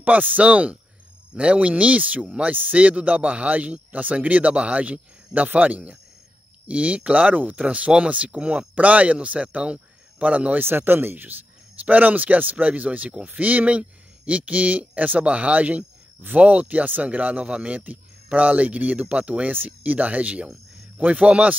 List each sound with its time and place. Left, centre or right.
0.0 s speech: right
10.6 s speech: right
11.8 s speech: right
19.5 s speech: right